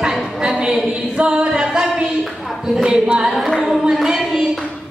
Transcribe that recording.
है मेरी जोर ज़मीं तुझे मालूम नहीं।